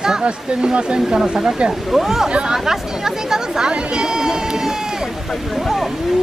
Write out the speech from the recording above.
探してみませんかの佐賀県。お、探してみませんかの佐賀県。